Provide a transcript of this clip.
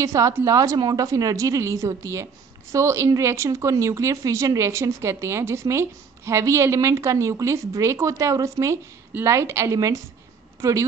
के साथ large amount of energy release होती है। सो इन रिएक्शंस को nuclear fission reactions कहते हैं, जिसमें हैवी एलिमेंट का न्यूक्लियस ब्रेक होता है और उसमें light elements produce.